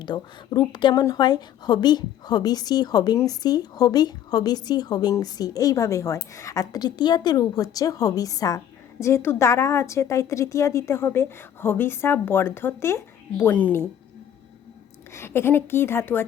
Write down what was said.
রূপ কেমন হয়? হবি হবিসি হবিংসি, হবি হবিসি হবিংসি, এইভাবে হয়। আর তৃতীয়াতে রূপ হচ্ছে হবিসা, যেহেতু দ্বারা আছে তাই তৃতীয়া দিতে হবে। হবিসা বর্ধতে বন্যী। এখানে কি ধাতু আছে?